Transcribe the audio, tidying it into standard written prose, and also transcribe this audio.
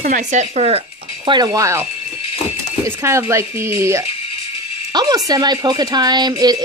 For my set for quite a while. It's kind of like the almost semi-Polka Time. It